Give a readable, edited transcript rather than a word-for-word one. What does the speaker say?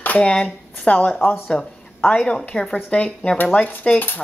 And salad also. I don't care for steak, never liked steak.